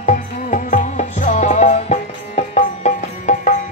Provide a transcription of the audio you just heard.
Guru Shah.